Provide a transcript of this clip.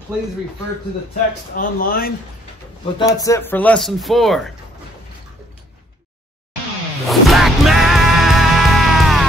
Please refer to the text online. But that's it for lesson 4. Black man!